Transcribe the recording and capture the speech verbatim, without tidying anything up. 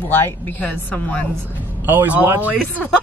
Light because someone's always, always watching.